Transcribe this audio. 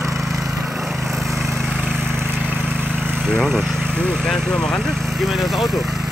Ja, das. Du, kleiner Zimmer am Rande, gehen wir in das Auto.